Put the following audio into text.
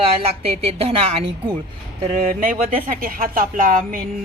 लागते ते धना आणि गूळ. तर नैवेद्यासाठी हाच आपला मेन.